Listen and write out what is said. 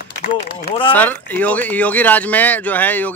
जो हो रहा है। सर, योगी राज में जो है योगी।